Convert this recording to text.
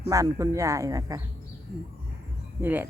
บ้านคุณยายนะคะ นี่แหละ